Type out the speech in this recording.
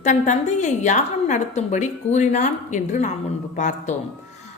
தன் தந்தையை யாகம் நடத்தும்படி கூறினான் என்று நாம் முன்பு பார்த்தோம்.